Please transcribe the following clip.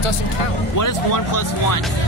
Doesn't count. What is 1 plus 1?